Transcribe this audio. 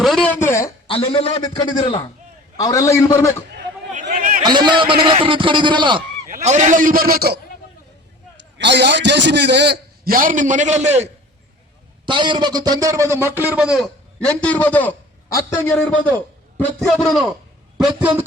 Ready ಅಂದ್ರೆ ಅಲ್ಲೆಲ್ಲೆಲ್ಲ ನಿಂತ್ಕೊಂಡಿದ್ದೀರಲ್ಲ, ಅವರೆಲ್ಲ ಇಲ್ಲಿ ಬರ್ಬೇಕು. ಅಲ್ಲೆಲ್ಲ ಮನೆಗಳ ಹತ್ರ ನಿಂತ್ಕೊಂಡಿದ್ದೀರಲ್ಲ, ಅವರೆಲ್ಲ ಇಲ್ಲಿ ಬರ್ಬೇಕು. ಆ ಯಾವ JCB ಇದೆ, ಯಾರು ನಿಮ್ ಮನೆಗಳಲ್ಲಿ ತಾಯಿ ಇರ್ಬೇಕು, ತಂದೆ ಇರ್ಬೋದು, ಮಕ್ಳು ಇರ್ಬೋದು, ಹೆಂಡತಿ ಇರ್ಬೋದು, ಅತ್ತಂಗಿಯರು ಇರ್ಬೋದು, ಪ್ರತಿಯೊಬ್ರು ಪ್ರತಿಯೊಂದು.